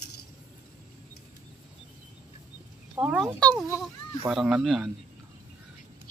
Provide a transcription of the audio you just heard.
Parang tanga. Parang ano yan.